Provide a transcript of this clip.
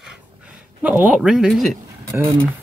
Not a lot really, is it?